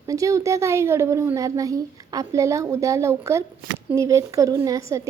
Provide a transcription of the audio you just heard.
म्हणजे उद्या काही गडबड होणार नाही आपल्याला उद्या लवकर निवेद करण्यासाठी.